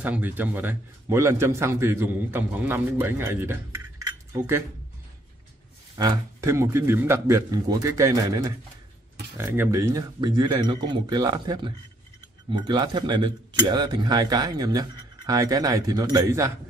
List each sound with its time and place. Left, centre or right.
0.0 s speech: centre
5.9 s speech: centre